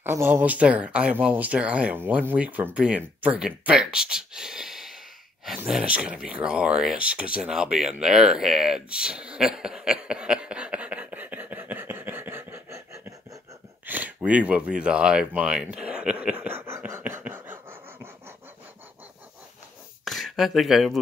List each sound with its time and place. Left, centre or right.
0.0 s speech: right
0.5 s speech: centre
3.7 s sigh: centre
5.9 s speech: centre
8.0 s a sound: centre; by 13.0 s right
13.8 s speech: right
16.5 s a sound: right
20.1 s speech: centre